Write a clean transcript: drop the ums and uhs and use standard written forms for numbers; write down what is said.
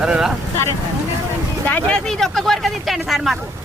సరే సార్, దయచేసి ఇది ఒక్క కోరిక తీర్చండి సార్ మాకు.